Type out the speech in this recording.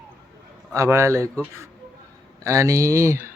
आभाळ आलं आहे खूप आणि.